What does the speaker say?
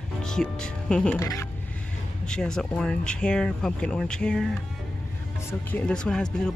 Cute. She has an orange hair, pumpkin orange hair. So cute. And this one has little